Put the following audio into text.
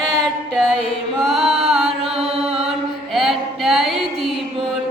একটাই মরণ, একটাই জীবন।